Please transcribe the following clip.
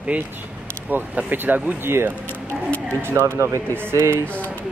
Tapete. Pô, tapete da Goodyear, 29,96.